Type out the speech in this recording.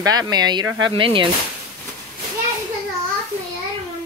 Batman. You don't have Minions. Yeah, because I lost my other one.